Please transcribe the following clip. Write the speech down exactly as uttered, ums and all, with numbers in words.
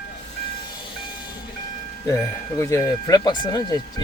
예, 그리고 이제 블랙박스는 이제.